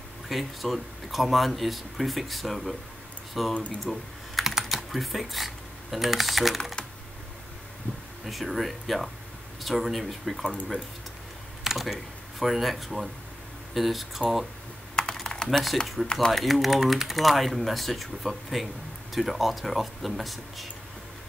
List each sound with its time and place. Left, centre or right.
0.3 s speech: centre
3.5 s speech: left
3.9 s typing: centre
6.6 s speech: centre
8.3 s speech: centre
11.6 s speech: centre
15.0 s computer keyboard: left
15.4 s speech: centre